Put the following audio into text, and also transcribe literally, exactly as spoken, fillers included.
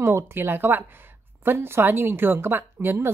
Một thì là các bạn vẫn xóa như bình thường, các bạn nhấn vào.